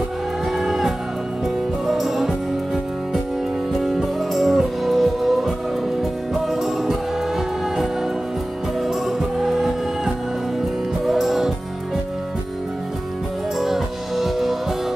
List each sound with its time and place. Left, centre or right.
0.6 s music: centre
6.5 s music: centre
9.4 s music: centre
13.6 s music: centre